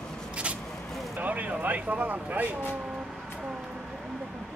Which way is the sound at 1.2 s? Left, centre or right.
Right.